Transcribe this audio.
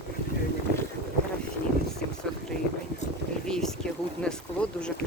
Графін 700 гривень. Львівське гутне скло дуже.